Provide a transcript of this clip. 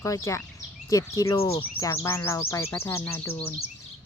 ก็จะ7 กิโลจากบ้านเราไปพระธาตุนาโดน